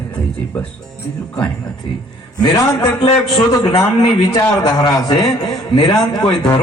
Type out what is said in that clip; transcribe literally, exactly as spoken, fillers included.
થઈ જાય, બસ, બીજું કાંઈ નથી. નિરાંત એટલે એક શુદ્ધ જ્ઞાનની વિચારધારા છે. નિરાંત કોઈ ધર્મ.